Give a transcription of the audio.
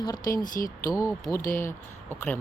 Гортензії, то буде окремо.